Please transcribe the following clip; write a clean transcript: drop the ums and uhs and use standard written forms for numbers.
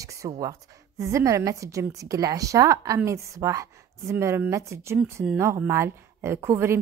Sewweɣ-tt. Tzemrem ad teǧǧem-tt deg leɛca armi d ṣṣbeḥ. Tzemrem ad teǧǧem-tt normal, couvrim.